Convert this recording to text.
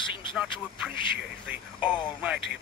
Seems not to appreciate the almighty.